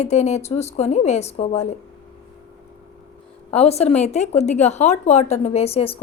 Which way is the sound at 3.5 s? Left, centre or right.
Left.